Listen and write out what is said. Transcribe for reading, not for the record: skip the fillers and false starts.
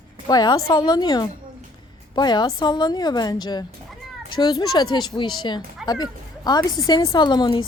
Bayağı sallanıyor. Bayağı sallanıyor bence. Çözmüş Ateş bu işi. Abisi senin sallamanı.